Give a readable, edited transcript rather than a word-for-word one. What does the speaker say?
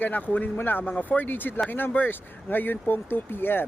Na kunin mo na ang mga 4-digit lucky numbers ngayon pong 2 p.m.